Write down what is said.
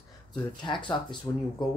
So the tax office, when you go